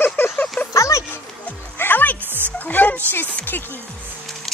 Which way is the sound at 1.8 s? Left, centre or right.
Left.